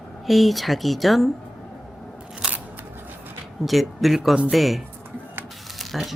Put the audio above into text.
헤이 자기 전 이제 넣을 건데.